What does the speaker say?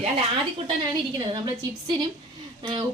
അല്ല, ആദ്യക്കുട്ടനാണ് ഇരിക്കുന്നത്. നമ്മുടെ ചിപ്സിനും.